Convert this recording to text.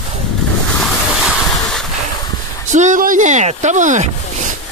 すごいね。多分。